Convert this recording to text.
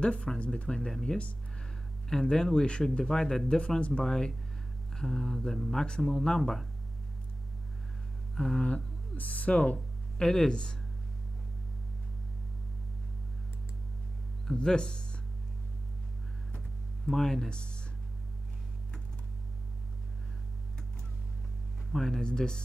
Difference between them, yes, and then we should divide that difference by the maximal number. So it is this minus this.